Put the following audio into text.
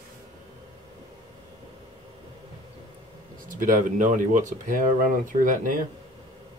It's a bit over 90 watts of power running through that now.